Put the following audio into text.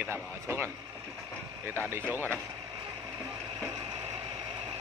Ta bỏ xuống rồi, người ta đi xuống rồi đó.